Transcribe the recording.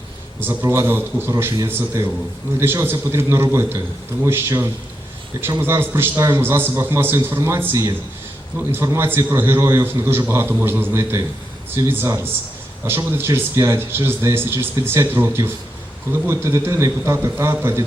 Запровадила таку хорошу ініціативу. Ну і для чого це потрібно робити? Тому що якщо ми зараз прочитаємо в засобах масової інформації, ну, інформації про героїв не дуже багато можна знайти. Це від зараз. А що буде через 5, через 10, через 50 років, коли будете дитина і питати тата,